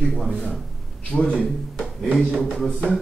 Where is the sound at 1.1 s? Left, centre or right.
Left.